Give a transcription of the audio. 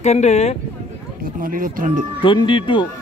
Second 24 22. 22.